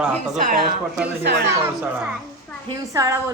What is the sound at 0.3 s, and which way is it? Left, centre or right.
Speech, right.